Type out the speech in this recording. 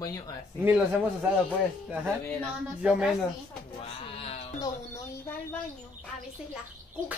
Baño así. Ni los hemos usado, pues. Ajá. De veras. No, nosotras Yo menos. Sí. Wow. Cuando uno iba al baño, a veces las